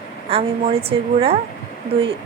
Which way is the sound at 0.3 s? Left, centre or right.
Right.